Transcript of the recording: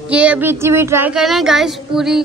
ये अभी इतनी भी ट्राई करना है गाइस, पूरी।